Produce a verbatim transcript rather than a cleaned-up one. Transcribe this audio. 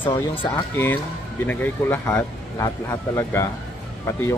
So yung sa akin, binigay ko lahat, lahat-lahat talaga, pati yung